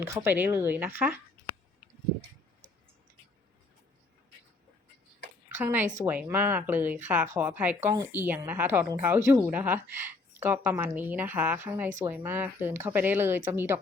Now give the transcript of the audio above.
เข้าไปได้เลยนะคะ ข้างในสวยมากเลยค่ะ ขออภัยกล้องเอียงนะคะ ถอดรองเท้าอยู่นะคะ ก็ประมาณนี้นะคะ ข้างในสวยมากเดินเข้าไปได้เลย จะมีดอก